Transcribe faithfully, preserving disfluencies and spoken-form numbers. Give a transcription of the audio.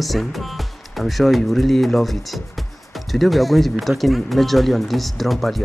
I'm sure you really love it. Today we are going to be talking majorly on this drum pad.